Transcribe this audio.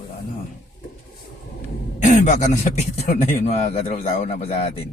Ano? Baka nasa Petro na yun mga katrops, sa una pa sa atin.